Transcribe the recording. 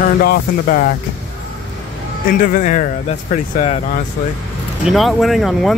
Turned off in the back. End of an era. That's pretty sad, honestly. If you're not winning on one